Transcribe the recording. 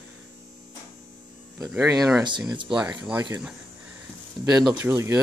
But very interesting. It's black. I like it. The bed looks really good.